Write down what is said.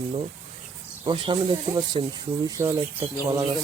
আমার সামনে দেখতে পাচ্ছেন সুবিশাল একটা কলা গাছ।